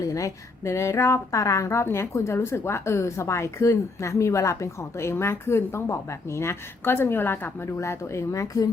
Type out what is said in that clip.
หรือในรอบตารางรอบนี้คุณจะรู้สึกว่าเออสบายขึ้นนะมีเวลาเป็นของตัวเองมากขึ้น ต้องบอกแบบนี้นะ ก็จะมีเวลากลับมาดูแลตัวเองมากขึ้น